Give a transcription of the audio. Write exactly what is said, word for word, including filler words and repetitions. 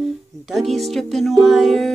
Dougie's stripping wires.